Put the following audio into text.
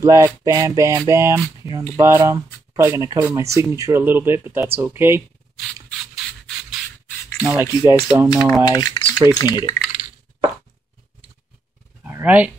Black, bam, bam, bam, here on the bottom. Probably going to cover my signature a little bit, but that's okay. It's not like you guys don't know I spray painted it. Alright.